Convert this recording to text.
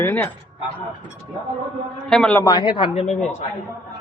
เนี่ย ให้มันระบายให้ทันใช่ไหมพี่ ใช่